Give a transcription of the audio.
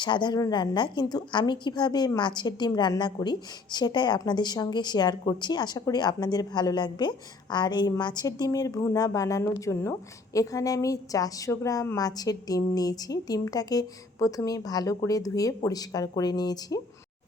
সাধারণ রান্না, কিন্তু আমি কিভাবে মাছের ডিম রান্না করি সেটাই আপনাদের সঙ্গে শেয়ার করছি। আশা করি আপনাদের ভালো লাগবে। আর এই মাছের ডিমের ভুনা বানানোর জন্য এখানে আমি 400 গ্রাম মাছের ডিম নিয়েছি। ডিমটাকে প্রথমে ভালো করে ধুয়ে পরিষ্কার করে নিয়েছি।